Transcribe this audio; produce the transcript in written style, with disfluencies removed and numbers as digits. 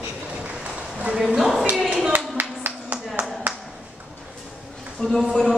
Det blev 0-4 inom maxtiden. Och då får